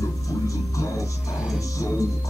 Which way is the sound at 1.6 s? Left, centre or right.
Left.